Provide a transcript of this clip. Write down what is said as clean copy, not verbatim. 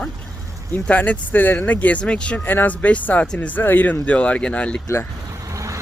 İnternet sitelerinde gezmek için en az 5 saatinizi ayırın diyorlar genellikle.